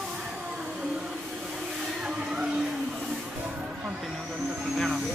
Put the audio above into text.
Continue ତାହେଲେ ଦେଖିକି ଆଣ।